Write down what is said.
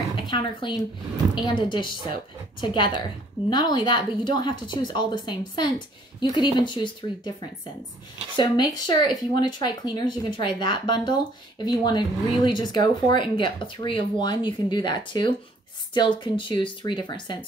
A counter clean, and a dish soap together. Not only that, but you don't have to choose all the same scent. You could even choose 3 different scents. So make sure if you want to try cleaners, you can try that bundle. If you want to really just go for it and get 3 of 1, you can do that too. Still can choose 3 different scents.